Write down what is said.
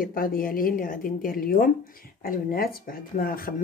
ديالي اللي غادي ندير اليوم البنات بعد ما.